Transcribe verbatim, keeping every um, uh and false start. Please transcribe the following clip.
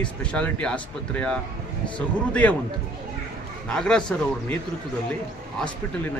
Speciality ಆಸ್ಪತ್ರೆಯ ಸಹೃದಯವಂತರು Nagaraj sir ಅವರ ನೇತೃತ್ವದಲ್ಲಿ ಹಾಸ್ಪಿಟಲಿನ.